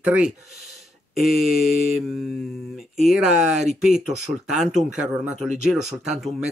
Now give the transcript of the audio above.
Era, ripeto, soltanto un carro armato leggero, soltanto un